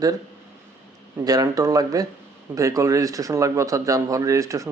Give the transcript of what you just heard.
Guarantor লাগবে, vehicle registration লাগবে, অর্থাৎ যানবাহন রেজিস্ট্রেশন।